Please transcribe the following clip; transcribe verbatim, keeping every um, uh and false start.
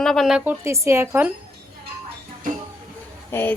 রান্না বান্না করতেছি এখন। এই।